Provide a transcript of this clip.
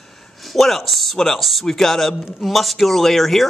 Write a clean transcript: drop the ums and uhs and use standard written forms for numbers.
What else? What else? We've got a muscular layer here.